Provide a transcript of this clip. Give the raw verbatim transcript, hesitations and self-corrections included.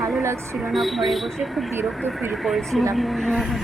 ভালো লাগছিল না ঘরে বসে, খুব বিরক্ত ফিল করছিলাম।